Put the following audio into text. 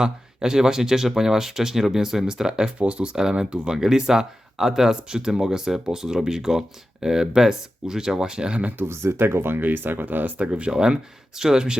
Ja się właśnie cieszę, ponieważ wcześniej robiłem sobie Mr. F po prostu z elementów Vangelisa, a teraz przy tym mogę sobie po prostu zrobić go bez użycia właśnie elementów z tego Vangelisa, akurat teraz z tego wziąłem. Skrzydła mi się.